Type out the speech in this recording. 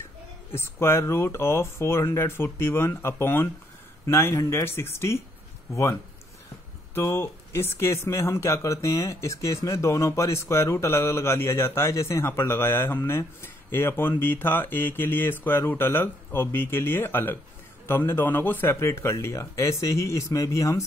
Square root of 441 upon 961। तो इस case में हम क्या करते हैं, इस केस में दोनों पर स्क्वायर रूट अलग अलग लगा लिया जाता है। जैसे यहाँ पर लगाया है हमने, a upon B था, a के लिए स्क्वायर रूट अलग और b के लिए अलग, तो हमने दोनों को सेपरेट कर लिया। ऐसे ही इसमें भी हम